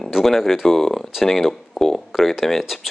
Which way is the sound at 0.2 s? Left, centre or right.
Centre.